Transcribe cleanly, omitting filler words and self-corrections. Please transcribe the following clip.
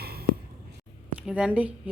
ఇదండి.